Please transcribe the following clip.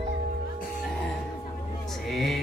Sing.